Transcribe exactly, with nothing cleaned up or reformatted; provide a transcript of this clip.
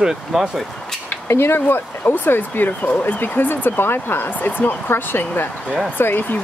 It nicely. And you know what also is beautiful is because it's a bypass, it's not crushing that. Yeah. So if you